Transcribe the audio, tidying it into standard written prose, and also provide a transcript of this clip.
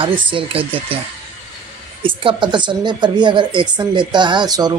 Cell कर देते हैं। इसका पता चलने पर भी अगर एक्शन लेता है शोरूम।